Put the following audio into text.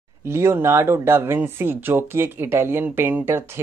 Leonardo da Vinci जो कि एक इटालियन पेंटर थे।